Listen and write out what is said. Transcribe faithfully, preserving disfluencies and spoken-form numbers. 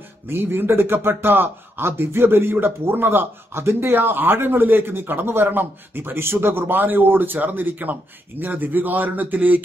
നീ വീണ്ടെടുക്കപ്പെട്ട ആ ദിവ്യബലിയുടെ പൂർണ്ണത, അതിന്റെ ആ ആഴങ്ങളിലേക്ക് നീ കടന്നു വരണം. നീ പരിശുദ്ധ കുർബാനയോട് ചേർന്നിരിക്കണം. ഇങ്ങനെ ദിവ്യകാരുണ്യത്തിലേക്ക്.